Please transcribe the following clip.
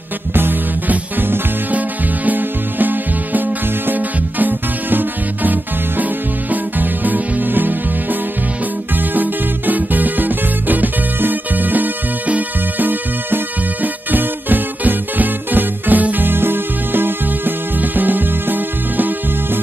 (no speech)